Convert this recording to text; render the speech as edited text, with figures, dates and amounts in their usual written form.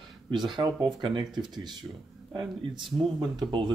with the help of connective tissue, and it's movementable.